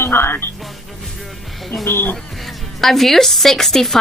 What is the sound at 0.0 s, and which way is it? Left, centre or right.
Speech, left.